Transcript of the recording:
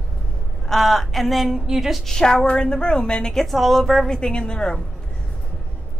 And then you just shower in the room and it gets all over everything in the room.